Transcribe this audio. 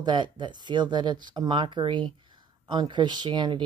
That feel that it's a mockery on Christianity.